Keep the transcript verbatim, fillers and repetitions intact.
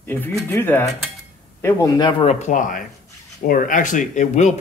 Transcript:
If you do that, it will never apply. Or actually, it will.